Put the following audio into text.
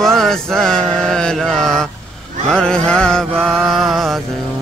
وسهلا مرحبا.